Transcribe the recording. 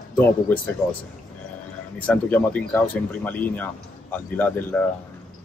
Dopo queste cose. Mi sento chiamato in causa in prima linea, al di là del,